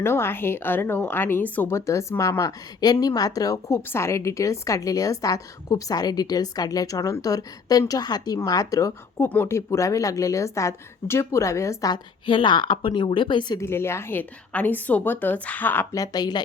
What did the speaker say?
अर्णव आहे, अर्णव आणि सोबतच मामा यांनी मात्र खूप सारे डिटेल्स काढलेले असतात. खूप सारे डिटेल्स काढल्याच्या नंतर त्यांच्या हाती मात्र खूप मोठे पुरावे लागलेले असतात. जे पुरावे असतात, ह्याला आपण एवढे पैसे दिलेले आहेत आणि सोबतच हा आपल्या ताईला.